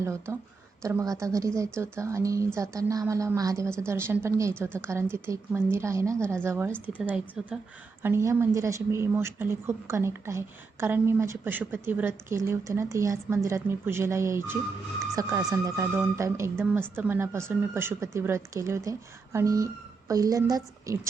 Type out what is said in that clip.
होतो. तर मग आता घरी जायचं होतं आणि जाताना आम्हाला महादेवाचं दर्शन पण घ्यायचं होतं, कारण तिथे एक मंदिर आहे ना घराजवळच, तिथं जायचं होतं. आणि या मंदिराशी मी इमोशनली खूप कनेक्ट आहे, कारण मी माझे पशुपती व्रत केले होते ना, ते ह्याच मंदिरात मी पूजेला यायची सकाळ संध्याकाळ 2 टाईम. एकदम मस्त मनापासून मी पशुपती व्रत केले होते आणि पहिल्यांदाच.